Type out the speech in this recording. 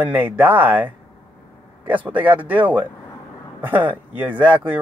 When they die, guess what they got to deal with? You're exactly